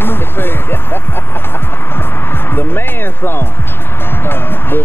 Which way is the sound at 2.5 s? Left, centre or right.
Left.